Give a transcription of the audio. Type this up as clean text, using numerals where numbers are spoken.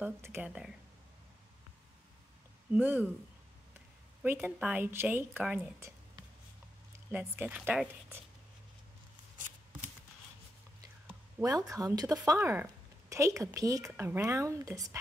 Book together. Moo, written by Jay Garnett. Let's get started. Welcome to the farm. Take a peek around this.